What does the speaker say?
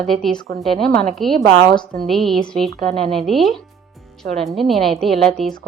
అదే తీసుకుంటేనే మనకి బాగా వస్తుంది ఈ స్వీట్ కార్న్ అనేది. చూడండి, నేనైతే ఇలా తీసుకున్నాను.